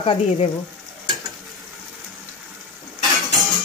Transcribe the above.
দিয়ে দেব।